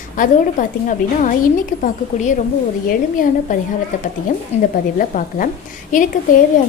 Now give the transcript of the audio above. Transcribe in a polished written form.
அதோடு பார்த்திங்க அப்படின்னா இன்றைக்கி பார்க்கக்கூடிய ரொம்ப ஒரு எளிமையான பரிகாரத்தை பற்றியும் இந்த பதிவில் பார்க்கலாம். இதுக்கு தேவையான